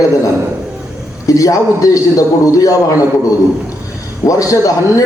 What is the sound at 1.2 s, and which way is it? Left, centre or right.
A man's voice, left.